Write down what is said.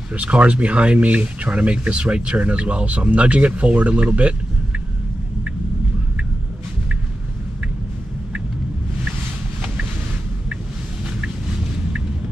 There's cars behind me trying to make this right turn as well, so I'm nudging it forward a little bit.